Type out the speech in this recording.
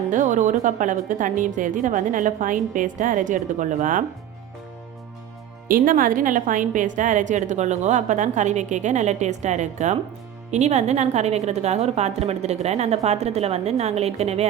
வந்து ஒரு கப் அளவுக்கு தண்ணியும் சேர்த்து இதை வந்து நல்ல ஃபைன் பேஸ்ட்டாக அரைச்சி எடுத்துக்கொள்ளுவேன். இந்த மாதிரி நல்ல ஃபைன் பேஸ்ட்டாக அரைச்சி எடுத்துக்கொள்ளுங்க. அப்போ தான் கறி வைக்க நல்ல டேஸ்ட்டாக இருக்கும். இனி வந்து நான் கறி வைக்கிறதுக்காக ஒரு பாத்திரம் எடுத்துருக்கிறேன். அந்த பாத்திரத்தில் வந்து நாங்கள் ஏற்கனவே